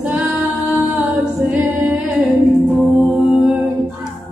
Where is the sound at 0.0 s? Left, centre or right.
Centre.